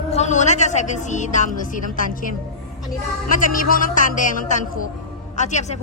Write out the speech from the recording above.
ของหนูน่าจะใส่เป็นสีดำหรือสีน้ำตาลเข้ม อันนี้ได้ มันจะมีพวกน้ำตาลแดงน้ำตาลโคกเอาเทียบใส่